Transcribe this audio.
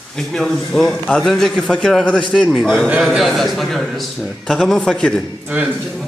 Ekmeği alayım. O az önceki fakir arkadaş değil miydi o? Evet, fakir arkadaş. Evet, takımın fakiri. Evet.